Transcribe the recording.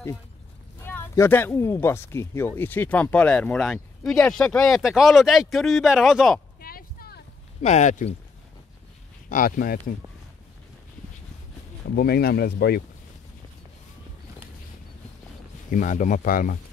Ja, de ú, baszki. Jó, és itt van Palermo lány. Ügyesek lehetek, hallod? Egy kör Uber haza! Mehetünk. Átmehetünk. Abból még nem lesz bajuk. Imádom a pálmát.